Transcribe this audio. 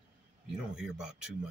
You don't hear about too much.